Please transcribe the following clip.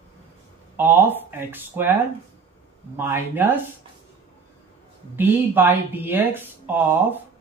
of x square minus d by dx of।